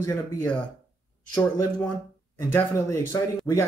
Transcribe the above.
It's going to be a short-lived one and definitely exciting. We got